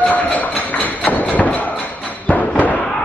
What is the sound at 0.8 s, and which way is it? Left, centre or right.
Music, left.